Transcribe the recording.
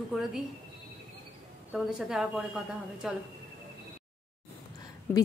করে দিই, তোমাদের সাথে আবার পরে কথা হবে, চলো।